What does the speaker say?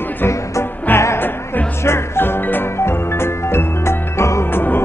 At the church.